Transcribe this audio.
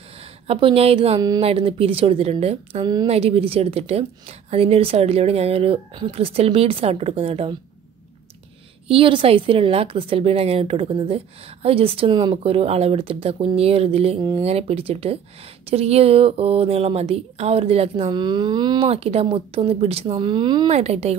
അപ്പോൾ ഞാൻ ഇത് നന്നായിട്ടൊന്ന് പിരിച്ചു കൊടുത്തിട്ടുണ്ട്. നന്നായിട്ട് പിരിച്ചെടുത്തിട്ട് അതിന്റെ ഒരു സൈഡിലൂടെ ഞാനൊരു ക്രിസ്റ്റൽ ബീഡ്സ് ആയിട്ട് കൊടുക്കുന്നത് കേട്ടോ. ഈ ഒരു സൈസിലുള്ള ക്രിസ്റ്റൽ ബീഡാണ് ഞാൻ ഇട്ട് കൊടുക്കുന്നത്. അത് ജസ്റ്റ് ഒന്ന് നമുക്കൊരു അളവെടുത്തിട്ട് കുഞ്ഞൊരു ഇതിൽ ഇങ്ങനെ പിടിച്ചിട്ട് ചെറിയൊരു നീളം മതി, ആ ഒരു ഇതിലാക്കി നന്നാക്കിയിട്ട് ആ മൊത്തം ഒന്ന് പിടിച്ച് നന്നായിട്ട് ടൈറ്റായി.